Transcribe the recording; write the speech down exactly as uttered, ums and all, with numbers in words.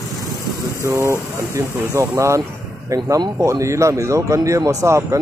Chu chu kan fimkhur zawk nan eng hnam pawh ni ila, Mizo kan ni emaw, Sap kan.